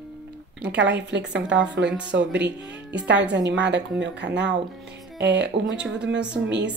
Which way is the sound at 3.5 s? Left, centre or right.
Right.